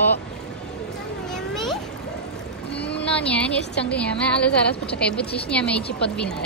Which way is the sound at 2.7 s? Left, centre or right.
Left.